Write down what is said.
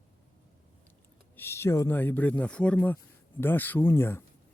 Ще одна гібридна форма Дашуня.